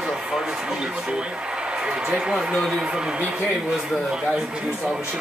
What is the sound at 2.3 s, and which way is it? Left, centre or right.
Speech, centre.